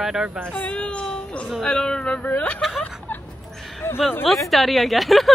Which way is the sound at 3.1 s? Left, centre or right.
Left.